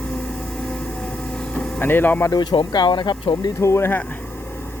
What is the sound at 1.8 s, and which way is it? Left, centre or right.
Speech, left.